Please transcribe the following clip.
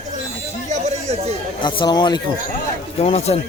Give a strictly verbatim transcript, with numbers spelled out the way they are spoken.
আসসালামু আলাইকুম, কেমন আছেন?